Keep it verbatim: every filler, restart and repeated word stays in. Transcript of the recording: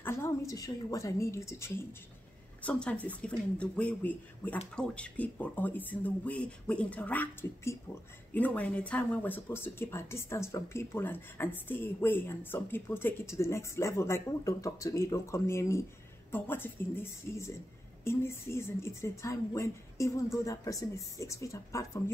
Allow me to show you what I need you to change. Sometimes it's even in the way we, we approach people, or it's in the way we interact with people. You know, we're in a time when we're supposed to keep our distance from people and, and stay away. And some people take it to the next level, like, oh, don't talk to me, don't come near me. But what if in this season, in this season, it's a time when even though that person is six feet apart from you,